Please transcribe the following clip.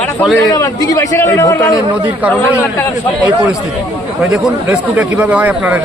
ফলে এই ভুটানের নদীর কারণেই এই পরিস্থিতি। দেখুন রেস্কিউটা কিভাবে হয় আপনারা।